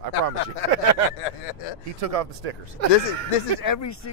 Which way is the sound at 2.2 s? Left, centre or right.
Right.